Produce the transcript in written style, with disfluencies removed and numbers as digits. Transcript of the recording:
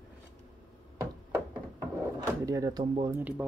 Jadi ada tombolnya di bawah.